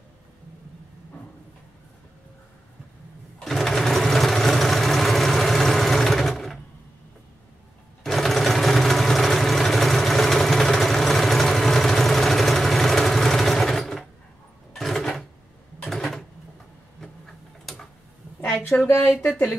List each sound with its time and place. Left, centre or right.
3.3 s sewing machine: centre
8.0 s sewing machine: centre
14.7 s a sound: centre
18.9 s speech: left